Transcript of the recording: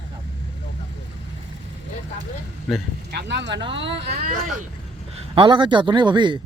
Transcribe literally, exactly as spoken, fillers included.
เลย กลับน้ำวะเนาะไอ้ เอาแล้วเขาจอดตรงนี้ป่ะพี่